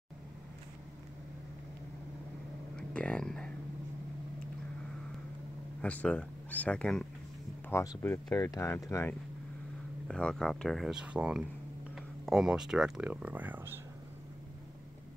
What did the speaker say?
Again. That's the second, possibly the third time tonight the helicopter has flown almost directly over my house.